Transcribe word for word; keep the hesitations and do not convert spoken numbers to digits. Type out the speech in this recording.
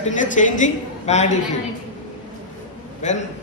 In a changing magnetic field. When